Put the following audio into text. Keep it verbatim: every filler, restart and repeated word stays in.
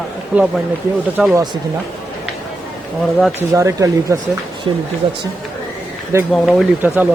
খোলা পাই নাকি, ওটা চালু আছে কিনা। আমরা যাচ্ছি, যার একটা লিফট আছে সেই লিফটে যাচ্ছি, দেখবো আমরা ওই লিফটটা চালু।